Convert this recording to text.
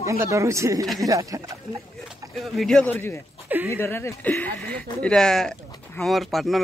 କେନ୍ତା ଡରୁଛି ପିଲାଟା। ଭିଡିଓ କରୁଛୁ କେ? ନି ଡରେ ରେ। ଇଟା हमर ପାର୍ଟନର।